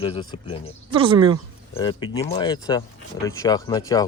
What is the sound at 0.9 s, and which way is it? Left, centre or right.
Speech, centre.